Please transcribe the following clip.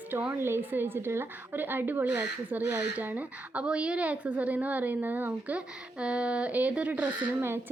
Stone lace വെച്ചിട്ടുള്ള ഒരു അടിപൊളി ആക്സസറി ആയിട്ടാണ്. അപ്പോൾ ഈ ഒരു ആക്സസറി എന്ന് പറയുന്നത് നമുക്ക് ഏതൊരു ഡ്രസ്സിനും മാച്ച്.